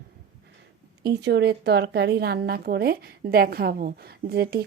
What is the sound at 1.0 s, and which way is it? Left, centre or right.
A woman's voice, right.